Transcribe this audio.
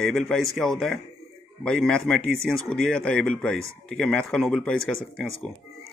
Abel prize क्या होता है भाई? मैथमेटिशियंस को दिया जाता है एबेल प्राइज, ठीक है, मैथ का नोबेल प्राइज कह सकते हैं इसको।